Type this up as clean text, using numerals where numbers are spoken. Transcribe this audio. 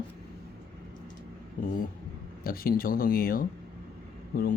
오, 낚시는 정성이에요. 이런.